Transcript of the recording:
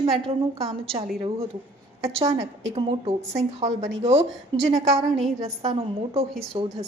મેટ્રોનું કામ ચાલી રહ્યું હતું. અચાનક એક મોટો સિંકહોલ બની ગયો, જેના કારણે રસ્તાનો મોટો હિસ્સો.